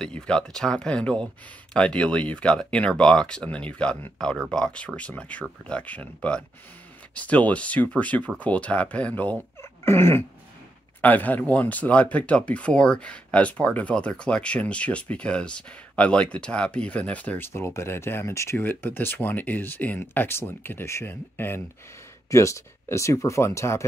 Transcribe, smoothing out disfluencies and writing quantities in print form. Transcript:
That you've got the tap handle. Ideally, you've got an inner box, and then you've got an outer box for some extra protection. But still a super, super cool tap handle. I've had ones that I picked up before as part of other collections just because I like the tap, even if there's a little bit of damage to it. But this one is in excellent condition and just a super fun tap.